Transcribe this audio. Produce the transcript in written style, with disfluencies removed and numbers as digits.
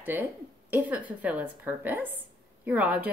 If it fulfills its purpose, your object.